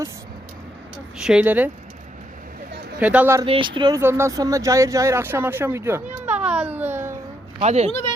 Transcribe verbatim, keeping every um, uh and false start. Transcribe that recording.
Şeyleri. Pedalları değiştiriyoruz. Ondan sonra cayır cayır akşam akşam video. Bakalım. Hadi. Bunu ben.